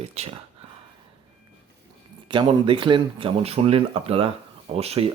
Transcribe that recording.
ইচ্ছা। কেমন দেখলেন, কেমন শুনলেন আপনারা অবশ্যই।